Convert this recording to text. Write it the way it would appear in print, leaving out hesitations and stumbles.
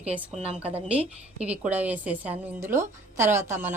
వేసుకున్నాం కదండి, ఇవి కూడా వేసేసాను ఇందులో. తర్వాత మనం.